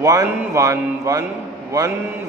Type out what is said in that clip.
1 1 1 1.